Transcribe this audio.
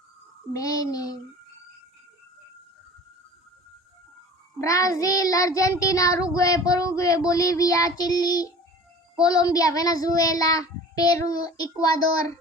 Benin, Brazil, Argentina, Uruguay, Paraguay, Bolivia, Chile, Colombia, Venezuela, Peru, Ecuador.